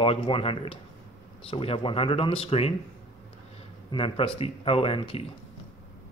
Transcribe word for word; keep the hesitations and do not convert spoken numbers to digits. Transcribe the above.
Log of one hundred. So we have one hundred on the screen, and then press the L N key.